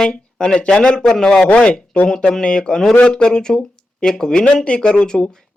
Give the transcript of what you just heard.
અને ચેનલ પર નવા હોય તો હું તમને એક અનુરોધ કરું છું, એક વિનંતી કરું છું.